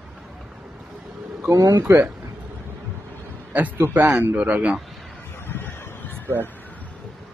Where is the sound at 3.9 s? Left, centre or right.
Right.